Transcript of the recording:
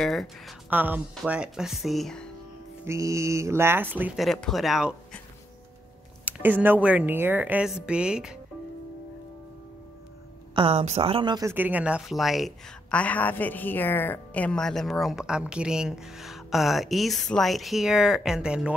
But let's see, the last leaf that it put out is nowhere near as big. So I don't know if it's getting enough light. I have it here in my living room. I'm getting east light here and then north.